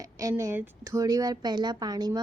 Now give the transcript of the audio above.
એને થોડીવાર પહેલાં પાણીમાં.